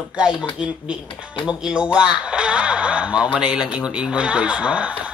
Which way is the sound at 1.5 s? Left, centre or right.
Right.